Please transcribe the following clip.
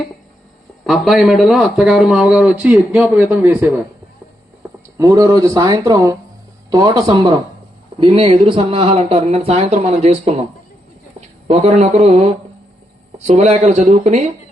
అబ్బాయి మెడలో అత్తగారు మామగారు వచ్చి యజ్ఞోపవీతం వేసేవారు. మూడో రోజు సాయంత్రం తోట సంబరం, దీన్నే ఎదురు సన్నాహాలు అంటారు. నిన్న సాయంత్రం మనం చేసుకున్నాం. ఒకరినొకరు శుభలేఖలు చదువుకుని.